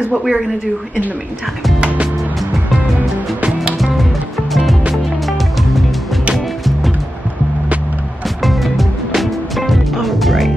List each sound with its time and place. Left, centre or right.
0.1 s a woman's voice: centre
6.3 s music: centre
8.4 s music: centre